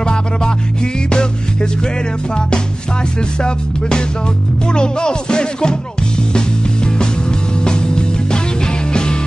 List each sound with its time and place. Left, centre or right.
0.0 s music: left
3.2 s music: left